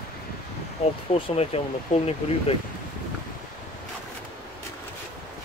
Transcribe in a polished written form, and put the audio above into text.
6 поршень ekan bunda, полный привод ekan.